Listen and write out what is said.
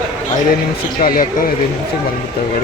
5-5 ನಿಮಿಷಕ್ಕೆ ಖಾಲಿ ಆಗ್ತವೆ, 5 ನಿಮಿಷಕ್ಕೆ ಬಂದ್ಬಿಡ್ತವೆ ಗಾಡಿ.